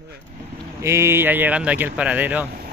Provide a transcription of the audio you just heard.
Y ya llegando aquí al paradero.